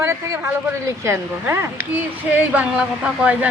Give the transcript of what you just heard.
থেকে ভালো করে লিখে আনবো। হ্যাঁ, কি সেই বাংলা কথা কয়।